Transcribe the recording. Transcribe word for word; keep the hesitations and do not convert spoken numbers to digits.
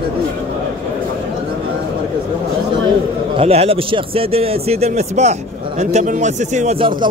هلا هلا بالشيخ سيد سيد المسباح، انت من مؤسسين وزارة.